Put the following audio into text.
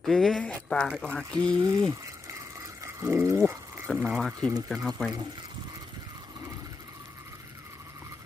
Oke, tarik lagi. Kena lagi nih, ikan apa ini?